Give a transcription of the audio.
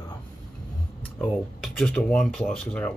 Oh, just a 1 plus because I got